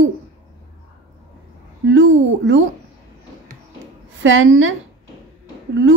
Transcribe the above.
لولو فن.